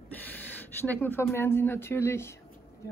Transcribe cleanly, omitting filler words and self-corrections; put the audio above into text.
Schnecken vermehren sie natürlich.